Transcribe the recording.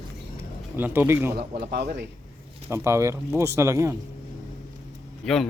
Walang tubig, no? Wala power eh. Walang power. Buhos na lang yan. Yun.